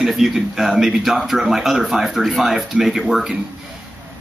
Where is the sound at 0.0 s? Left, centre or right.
Centre.